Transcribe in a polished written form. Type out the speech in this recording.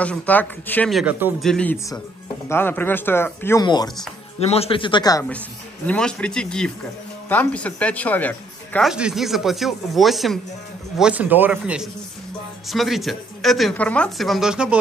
Скажем так, чем я готов делиться. Да, например, что я пью морс. Не может прийти такая мысль. Не может прийти гифка. Там 55 человек. Каждый из них заплатил 8 долларов в месяц. Смотрите, эта информация вам должна была